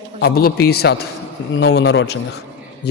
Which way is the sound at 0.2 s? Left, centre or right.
Left.